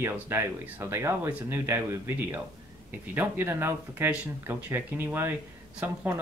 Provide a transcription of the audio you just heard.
Videos daily, so they always a new daily video. If you don't get a notification, go check anyway. Some point.